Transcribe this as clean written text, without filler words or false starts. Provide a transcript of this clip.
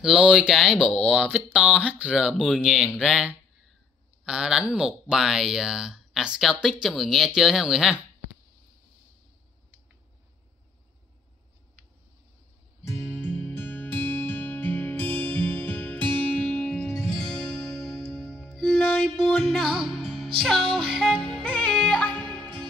Lôi cái bộ Victor HR 10.000 ra đánh một bài acoustic cho mọi người nghe chơi ha mọi người ha. Lời buồn nào trao hết đi anh.